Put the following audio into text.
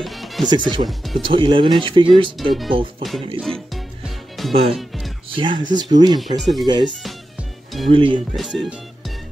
The 6-inch one. The 11-inch figures, they're both fucking amazing. But yeah, this is really impressive, you guys. Really impressive.